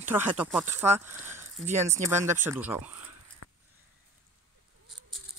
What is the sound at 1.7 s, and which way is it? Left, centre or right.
Speech, centre.